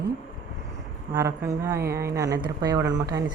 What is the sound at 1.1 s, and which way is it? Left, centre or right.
Speech, centre.